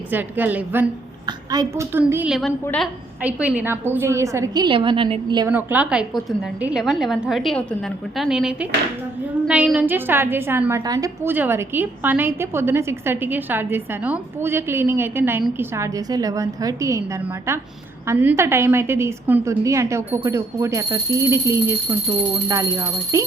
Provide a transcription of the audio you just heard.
ఎగ్జాక్ట్గా 11 అయిపోతుంది. 11 కూడా అయిపోయింది. నా పూజ అయ్యేసరికి 11 అనేది 11 ఓ క్లాక్ అయిపోతుందండి. 11, 11:30 అవుతుంది అనుకుంటా. నేనైతే 9 నుంచి స్టార్ట్ చేశాను అనమాట. అంటే పూజ వరకు. పని అయితే పొద్దున 6:30కే స్టార్ట్ చేశాను. పూజ క్లీనింగ్ అయితే 9కి స్టార్ట్ చేసి 11:30 అయిందనమాట. అంత టైం అయితే తీసుకుంటుంది. అంటే ఒక్కొక్కటి ఒక్కొక్కటి ప్రతిదీ క్లీన్ చేసుకుంటూ ఉండాలి కాబట్టి.